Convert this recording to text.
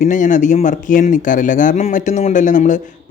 പിന്നെ ഞാൻ അധികം വർക്ക് ചെയ്യാൻ നിൽക്കാറില്ല. കാരണം മറ്റൊന്നും കൊണ്ടല്ല, നമ്മൾ.